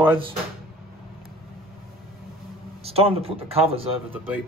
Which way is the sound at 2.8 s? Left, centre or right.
Centre.